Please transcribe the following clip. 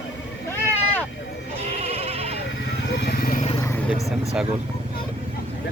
দেখছেন ছাগল।